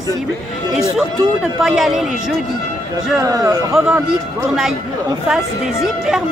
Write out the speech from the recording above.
Et surtout ne pas y aller les jeudis. Je revendique qu'on fasse des hyper.